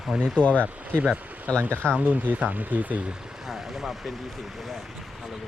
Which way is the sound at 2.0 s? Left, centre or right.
Right.